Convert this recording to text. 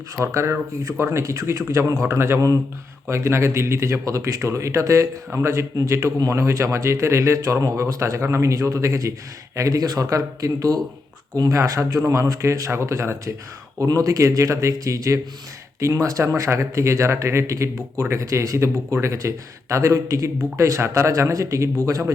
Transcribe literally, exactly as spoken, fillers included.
সরকারেরও কি কিছু করার নেই? কিছু কিছু যেমন ঘটনা, যেমন কয়েকদিন আগে দিল্লিতে যে পদপিষ্ট হলো, এটাতে আমরা যে যেটুকু মনে হয়েছে আমার যে এতে রেলের চরম অব্যবস্থা আছে। কারণ আমি নিজেও তো দেখেছি, একদিকে সরকার কিন্তু কুম্ভে আসার জন্য মানুষকে স্বাগত জানাচ্ছে, অন্যদিকে যেটা দেখছি যে তিন মাস চার মাস আগের থেকে যারা ট্রেনের টিকিট বুক করে রেখেছে, এসিতে বুক করে রেখেছে, তাদের ওই টিকিট বুকটাই সার। তারা জানে যে টিকিট বুক আছে, আমরা।